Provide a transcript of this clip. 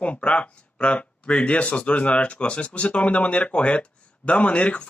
comprar para perder as suas dores nas articulações, que você tome da maneira correta, da maneira que